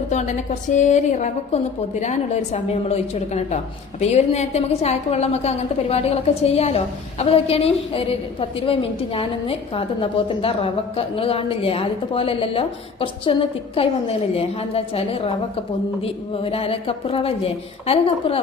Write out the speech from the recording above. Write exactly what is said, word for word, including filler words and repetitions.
കൊടുത്തുകൊണ്ട് തന്നെ കുറച്ചേരി റവക്കൊന്ന് പൊതിരാനുള്ള ഒരു സമയം നമ്മൾ ഒഴിച്ചു കൊടുക്കണം കേട്ടോ. അപ്പോൾ ഈ ഒരു നേരത്തെ നമുക്ക് ചായക്ക് വെള്ളം ഒക്കെ അങ്ങനത്തെ പരിപാടികളൊക്കെ ചെയ്യാലോ. അപ്പോൾ ഇതൊക്കെയാണ് ഒരു പത്തിരുപത് മിനിറ്റ് ഞാനൊന്ന് കാത്തുന്നപ്പോൾ എന്താ റവക്ക നിങ്ങൾ കാണില്ലേ, ആദ്യത്തെ പോലെ അല്ലല്ലോ, കുറച്ചൊന്ന് തിക്കായി വന്നേനില്ലേ. എന്താ വെച്ചാൽ റവൊക്കെ പൊന്തി ഒരു അര കപ്പ് റവ ഇല്ലേ, അര കപ്പ് റവ.